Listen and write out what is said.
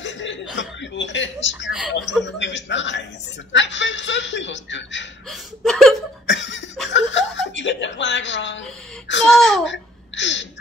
It was nice. That makes sense. It was good. You got the flag wrong. No.